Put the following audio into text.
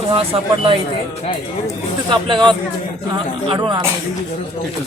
हा सापडला इथे, इथेच आपल्या गावात आढळून आला.